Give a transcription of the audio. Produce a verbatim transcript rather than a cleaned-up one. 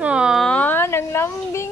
Ah, nang lambing.